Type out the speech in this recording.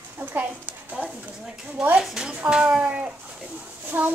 Okay. What are, tell